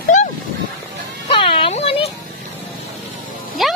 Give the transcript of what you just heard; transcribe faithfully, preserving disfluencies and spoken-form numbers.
Kamu nih.